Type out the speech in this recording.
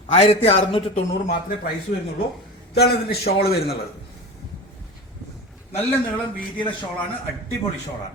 1690 മാത്രമേ പ്രൈസ് വരുന്നുള്ളൂ. ഇതാണ് ഇതിന്റെ ഷോൾ വരുന്നുള്ളത്. നല്ല നീളം വീതിയുള്ള ഷോളാണ്, അടിപൊളി ഷോളാണ്.